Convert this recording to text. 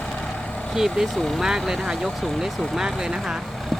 คีบได้สูงมากเลยนะคะ ยกสูงได้สูงมากเลยนะคะ